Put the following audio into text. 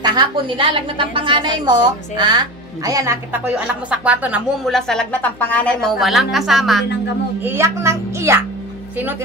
Kahapon nilalagnat ang panganay mo, ha? Ayan, nakita ko yung anak mo sa kwarto, namumula sa lagnat ang panganay mo, walang kasama. Iyak ng iyak. Sino?